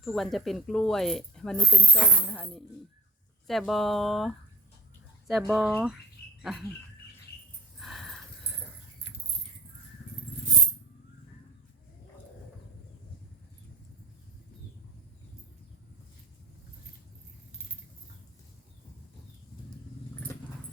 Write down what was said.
ทุกวันจะเป็นกล้วย วันนี้เป็นส้มนะคะนี่ แซ่บบอ แซ่บบอ อ่ะ